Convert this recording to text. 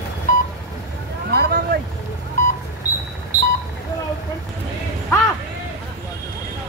मार मार भाई।